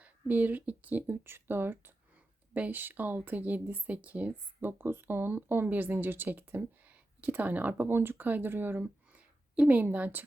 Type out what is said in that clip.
1, 2, 3, 4, 5, 6, 7, 8, 9, 10, 11 zincir çektim. 2 tane arpa boncuk kaydırıyorum. İlmeğimden çıktım.